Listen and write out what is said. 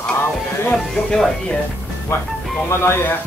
啊，點解唔喐嘅喂啲嘢？喂，講乜鬼嘢？